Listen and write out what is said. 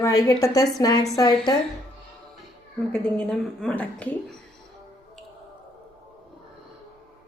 വൈകിട്ടത്തെ സ്നാക്സായിട്ട് നമുക്കിതിങ്ങനെ മടക്കി.